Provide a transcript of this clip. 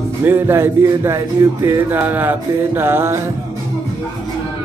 Midai, midai, mi upenda, napenda.